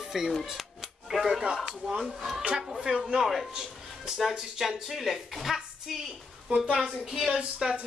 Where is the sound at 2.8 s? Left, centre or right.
Centre.